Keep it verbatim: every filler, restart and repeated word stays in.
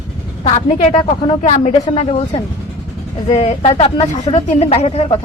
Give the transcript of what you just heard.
তা আপনি কি এটা কখনো কি মিডিয়ার সামনে আগে বলছেন যে তাহলে তো আপনার শাশুড়ির তিন দিন বাইরে থাকার কথা?